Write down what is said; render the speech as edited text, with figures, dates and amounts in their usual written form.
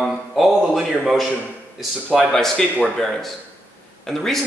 All the linear motion is supplied by skateboard bearings. And the reason